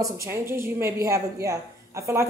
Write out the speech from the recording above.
Some changes. You may be having, yeah, I feel like